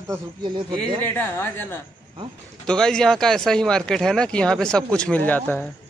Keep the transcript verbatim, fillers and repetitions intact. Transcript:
दस रुपये लेट हो गया। तो गाइज यहाँ का ऐसा ही मार्केट है ना कि यहाँ पे सब कुछ मिल जाता है।